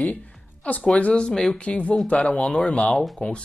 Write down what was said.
As coisas meio que voltaram ao normal com o